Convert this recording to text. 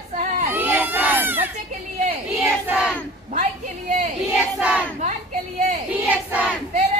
बच्चे के लिए, भाई के लिए, बहन के लिए, तेरे।